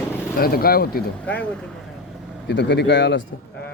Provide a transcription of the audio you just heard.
नाही तर काय होत तिथं? काय होतं? तिथं कधी काय आलं असतं?